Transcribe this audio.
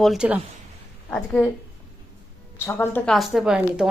বলছিলাম আজকে সকাল থেকে আসতে পারিনি।